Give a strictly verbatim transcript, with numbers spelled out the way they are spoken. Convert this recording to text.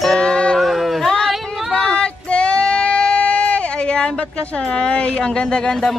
Happy birthday! Ayan, ba't ka shy? Ang ganda-ganda mo.